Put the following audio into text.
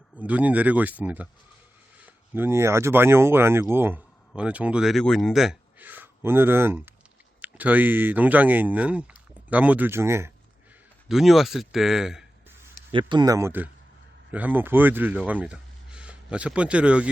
눈이 내리고 있습니다. 눈이 아주 많이 온 건 아니고 어느 정도 내리고 있는데, 오늘은 저희 농장에 있는 나무들 중에 눈이 왔을 때 예쁜 나무들을 한번 보여드리려고 합니다. 첫 번째로 여기.